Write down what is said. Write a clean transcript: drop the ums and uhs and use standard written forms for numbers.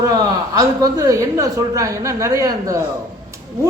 அதுக்கு வந்து என்ன சொல்கிறாங்கன்னா, நிறைய இந்த